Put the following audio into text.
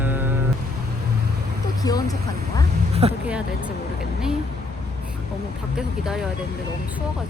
또 귀여운 척하는 거야? 어떻게 해야 될지 모르겠네. 너무 밖에서 기다려야 되는데 너무 추워가지고.